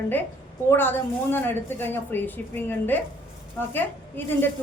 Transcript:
ഉണ്ട്. കൂടാതെ മൂന്നെണ്ണം എടുത്തു കഴിഞ്ഞാൽ ഫ്രീ ഷിപ്പിംഗ് ഉണ്ട്. ഓക്കെ, ഇതിന്റെ.